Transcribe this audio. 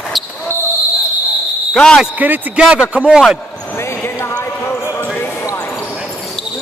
Guys, get it together. Come on. Man, get in the high post, run baseline.